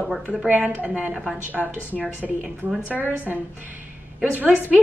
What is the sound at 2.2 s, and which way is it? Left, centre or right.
Speech, centre.